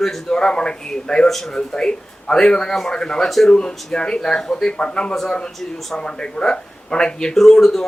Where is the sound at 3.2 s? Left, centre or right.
Centre.